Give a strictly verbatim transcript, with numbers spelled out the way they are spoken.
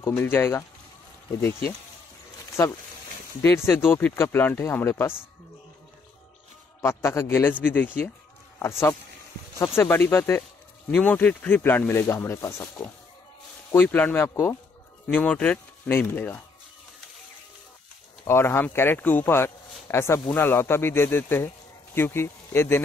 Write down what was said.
को मिल जाएगा। ये देखिए सब डेढ़ से दो फीट का प्लांट है हमारे पास। पत्ता का गेलेस भी देखिए। और सब सबसे बड़ी बात है न्यूमोट्रेट फ्री प्लांट मिलेगा हमारे पास आपको, कोई प्लांट में आपको न्यूमोट्रेट नहीं मिलेगा। और हम कैरेट के ऊपर ऐसा बुना लौता भी दे देते हैं, क्योंकि ये देने।